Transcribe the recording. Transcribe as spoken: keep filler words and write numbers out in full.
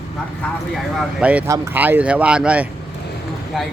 ร้านค้าเขาใหญ่มากเลย ไปทำขายอยู่แถวบ้านไป ใหญ่